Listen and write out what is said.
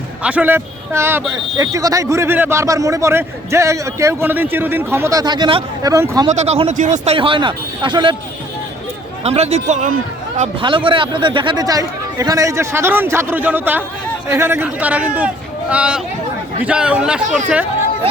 আসলে একটি কথাই ঘুরে ফিরে বারবার মনে পড়ে যে কেউ কোনোদিন চিরদিন ক্ষমতায় থাকে না এবং ক্ষমতা কখনো চিরস্থায়ী হয় না। আসলে আমরা যদি ভালো করে আপনাদের দেখাতে চাই, এখানে এই যে সাধারণ ছাত্র জনতা, এখানে কিন্তু তারা কিন্তু বিজয় উল্লাস করছে।